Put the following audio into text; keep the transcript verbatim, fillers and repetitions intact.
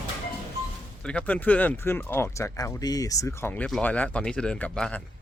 สวัสดีครับเพื่อนๆ เพื่อนออกจาก Aldi ซื้อของเรียบร้อยแล้ว ตอนนี้จะเดินกลับบ้าน